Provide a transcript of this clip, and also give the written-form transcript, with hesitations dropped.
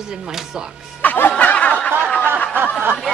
In my socks.